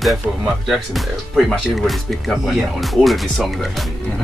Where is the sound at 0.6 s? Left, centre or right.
Centre.